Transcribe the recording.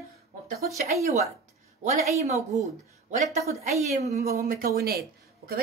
وما بتاخدش اي وقت ولا اي مجهود ولا بتاخد اي مكونات. وكمان.